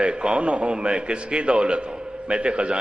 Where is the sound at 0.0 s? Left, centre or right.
Right.